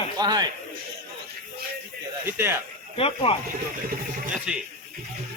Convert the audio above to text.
65, 70, 53, 80.